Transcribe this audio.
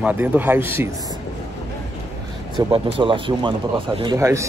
Mas dentro do raio-x. Se eu boto meu celular filmando pra passar dentro do raio-x.